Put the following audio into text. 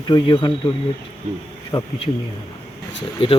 ওই যে ওখানে তৈরি হচ্ছে, সব কিছু নিয়ে। আচ্ছা, এটা।